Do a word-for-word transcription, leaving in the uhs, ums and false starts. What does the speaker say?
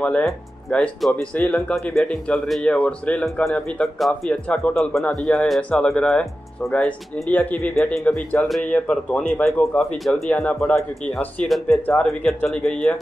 वाले हैं। गाइस तो अभी श्रीलंका की बैटिंग चल रही है और श्रीलंका ने अभी तक काफ़ी अच्छा टोटल बना दिया है ऐसा लग रहा है। तो गाइस इंडिया की भी बैटिंग अभी चल रही है, पर धोनी भाई को काफ़ी जल्दी आना पड़ा क्योंकि अस्सी रन पे चार विकेट चली गई है।